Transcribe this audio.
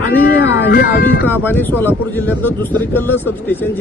आणि हे अविताब आणि सोलापूर जिल्ह्यातलं दुसरीकडलं सबस्टेशन.